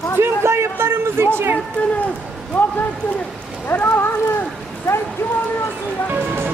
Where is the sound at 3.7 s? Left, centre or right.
Left.